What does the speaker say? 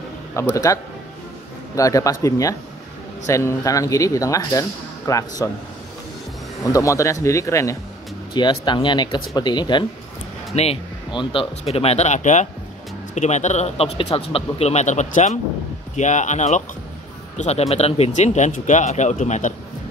Lampu dekat, nggak ada pas beamnya, sen kanan kiri di tengah dan klakson. Untuk motornya sendiri keren ya, dia stangnya naked seperti ini. Dan nih untuk speedometer, ada speedometer top speed 140 km per jam, dia analog, terus ada meteran bensin dan juga ada odometer.